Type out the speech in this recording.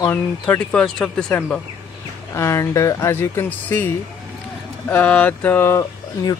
On 31st of December, and as you can see, the new